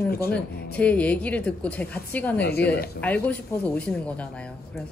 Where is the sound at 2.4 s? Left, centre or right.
Left.